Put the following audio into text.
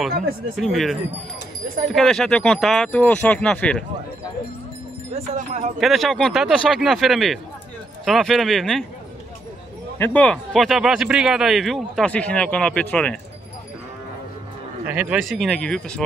Primeira. Tu quer deixar teu contato ou só aqui na feira? Quer deixar o contato ou só aqui na feira mesmo? Só na feira mesmo, né? Gente boa, forte abraço e obrigado aí, viu? Tá assistindo aí o canal Pedro Florêncio. A gente vai seguindo aqui, viu, pessoal?